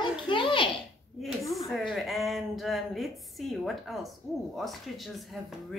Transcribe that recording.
Okay. Yes, so, and let's see what else. Ooh, ostriches have